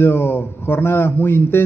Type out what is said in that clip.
Jornadas muy intensas.